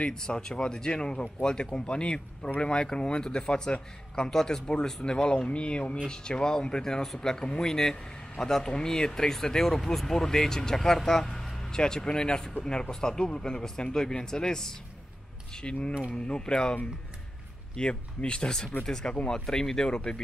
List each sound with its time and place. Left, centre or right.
0.0 s speech: centre
17.7 s speech: centre